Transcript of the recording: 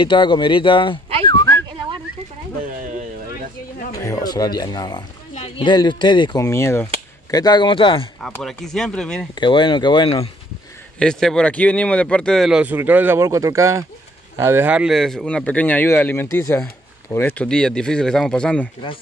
Comirita. Ay, ay, la guardo usted para ahí. Pero la Diana va. Dele ustedes con miedo. ¿Qué tal? ¿Cómo está? Ah, por aquí siempre, mire. Qué bueno, qué bueno. Por aquí venimos de parte de los suscriptores de Sabor 4K a dejarles una pequeña ayuda alimenticia por estos días difíciles que estamos pasando. Gracias.